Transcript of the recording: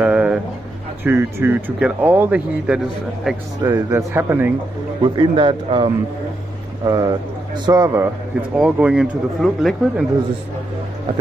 To get all the heat that is that's happening within that server. It's all going into the liquid, and this is, I